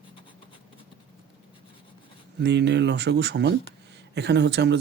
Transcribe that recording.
নির্ণেয় লসাগু সমান, এখানে হচ্ছে আমরা।